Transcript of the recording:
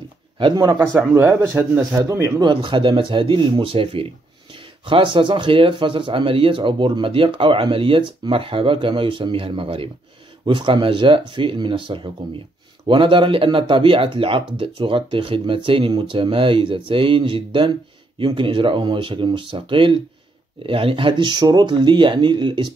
هاد المناقصة عملوها باش هاد الناس هادو يعملوا هاد الخدمات هادي للمسافرين، خاصة خلال فترة عملية عبور المضيق أو عملية مرحبا كما يسميها المغاربة، وفق ما جاء في المنصة الحكومية. ونظرا لأن طبيعة العقد تغطي خدمتين متمايزتين جدا يمكن إجراؤهما بشكل مستقل. يعني هذه الشروط اللي يعني.